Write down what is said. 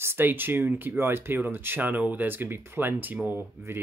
Stay tuned, keep your eyes peeled on the channel. There's going to be plenty more videos.